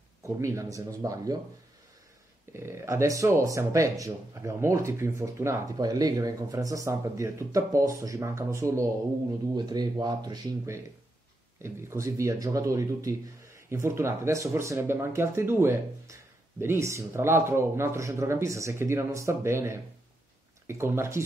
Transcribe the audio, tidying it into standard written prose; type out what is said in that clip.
Col Milan se non sbaglio. Adesso siamo peggio, abbiamo molti più infortunati. Poi Allegri va in conferenza stampa a dire tutto a posto, ci mancano solo 1, 2, 3, 4, 5 e così via, giocatori tutti infortunati. Adesso forse ne abbiamo anche altri due. Benissimo, tra l'altro un altro centrocampista, se Khedira non sta bene, e con Marchisio.